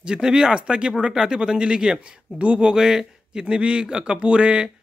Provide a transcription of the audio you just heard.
जितने भी आस्था के प्रोडक्ट आते हैं पतंजलि के, धूप हो गए, जितने भी कपूर है।